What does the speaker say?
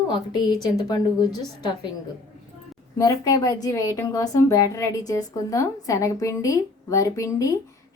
ఒకటి చింతపండు గుజ్జు స్టఫింగ్. మిరపకాయ బజ్జీ వేయటం కోసం బ్యాటర్ రెడీ చేసుకుందాం. శనగపిండి, వరిపిండి,